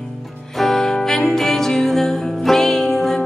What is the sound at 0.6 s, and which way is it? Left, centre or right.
Music, centre.